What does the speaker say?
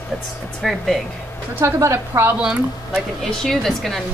That's very big. So talk about a problem, like an issue that's going to